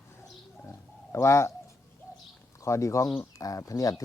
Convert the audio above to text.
แต่ว่า ข้อดีของเพนียด